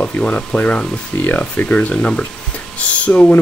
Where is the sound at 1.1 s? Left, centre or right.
Left.